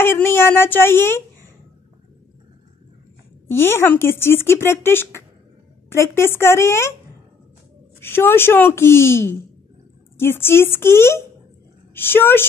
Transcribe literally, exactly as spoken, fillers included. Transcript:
बाहर नहीं आना चाहिए। ये हम किस चीज की प्रैक्टिस प्रैक्टिस कर रहे हैं? शोशों की। किस चीज की? शोशों।